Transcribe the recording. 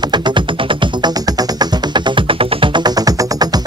(no speech)